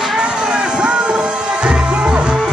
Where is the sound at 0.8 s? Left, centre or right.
Right.